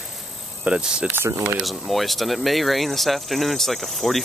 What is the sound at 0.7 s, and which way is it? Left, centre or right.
Cricket, centre.